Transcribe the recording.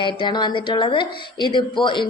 ആയിട്ടാണ് വന്നിട്ടുള്ളത്. ഇതിപ്പോൾ.